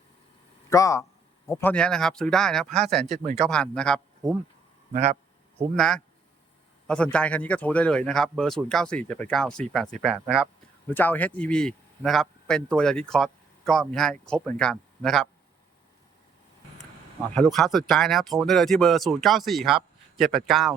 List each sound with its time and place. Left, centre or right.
0.7 s speech: centre
4.9 s speech: right
5.5 s speech: centre
17.3 s speech: centre